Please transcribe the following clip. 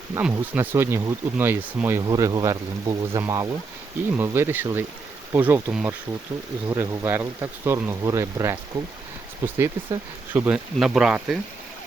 Нам на сьогодні одної самої гори Говерли було замало, і ми вирішили по жовтому маршруту з гори Говерли, так, в сторону гори Брескул спуститися, щоб набрати.